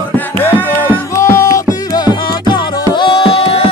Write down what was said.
Nĩngũgũtire hakaro.